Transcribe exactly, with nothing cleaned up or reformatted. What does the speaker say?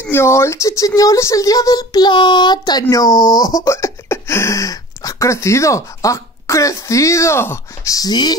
Chicheñol, chicheñol, es el día del plátano. ¡Has crecido! ¡Has crecido! Sí.